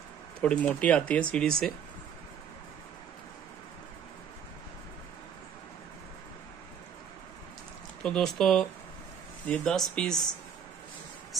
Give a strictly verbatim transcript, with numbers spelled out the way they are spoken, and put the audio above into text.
थोड़ी मोटी आती है सीढ़ी से। तो दोस्तों ये दस पीस।